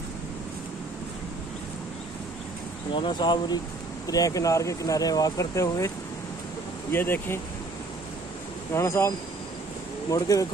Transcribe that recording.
राणा साहब दरिया किनार के किनारे वॉक करते हुए, ये देखें राणा साहब, मुड़ के देखो।